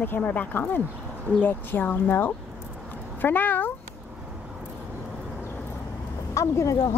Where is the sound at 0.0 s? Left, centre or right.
Left.